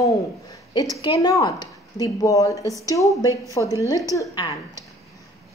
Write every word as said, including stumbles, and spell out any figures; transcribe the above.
No, it cannot. The ball is too big for the little ant.